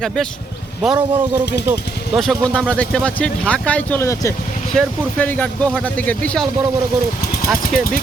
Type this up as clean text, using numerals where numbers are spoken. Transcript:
বেশ বড় বড় গরু কিন্তু দর্শক বন্ধু আমরা দেখতে পাচ্ছি ঢাকায় চলে যাচ্ছে। শেরপুর ফেরিঘাট গোহাটা থেকে বিশাল বড় বড় গরু আজকে।